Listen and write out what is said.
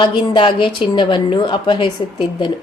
ಆಗಿಂದಾಗ್ಗೆ ಚಿನ್ನವನ್ನು ಅಪಹರಿಸುತ್ತಿದ್ದನು.